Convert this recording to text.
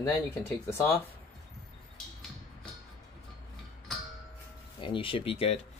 And then you can take this off and you should be good.